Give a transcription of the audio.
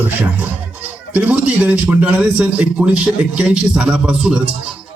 वर्ष आहे. त्रिमूर्ती गणेश मंडळाने सन 1981 सालापासूनच.